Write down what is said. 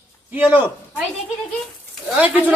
কি হলো? ওই দেখি দেখি। এই কিছু।